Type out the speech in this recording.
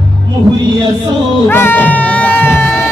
Muhuri aso.